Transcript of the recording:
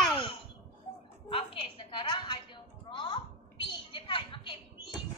Okey, sekarang ada huruf P je kan? Okey, P.